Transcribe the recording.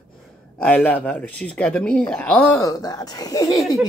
I love her. She's got me all that.